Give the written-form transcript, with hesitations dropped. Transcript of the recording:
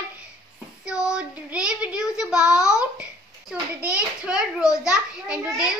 So today's video is about, so today is third Roza and today